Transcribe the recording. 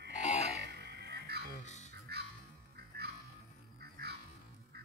Yes.